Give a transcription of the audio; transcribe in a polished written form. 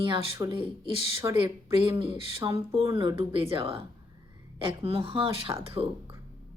আসলে ঈশ্বরের প্রেমে সম্পূর্ণ ডুবে যাওয়া এক মহাসাধক।